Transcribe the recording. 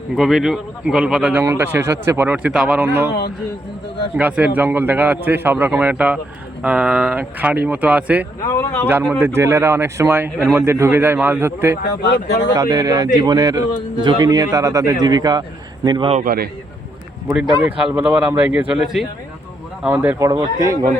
গভীর গোলপাতা জঙ্গলটা শেষ হচ্ছে, পরবর্তীতে আবার অন্য গাছের জঙ্গল দেখা যাচ্ছে। সব রকমের একটা খাড়ি মতো আছে, যার মধ্যে জেলেরা অনেক সময় এর মধ্যে ঢুকে যায় মাছ ধরতে। তাদের জীবনের ঝুঁকি নিয়ে তারা তাদের জীবিকা নির্বাহ করে। বুড়ির ঢাবি খাল বরাবর আমরা এগিয়ে চলেছি আমাদের পরবর্তী গন্তব্য।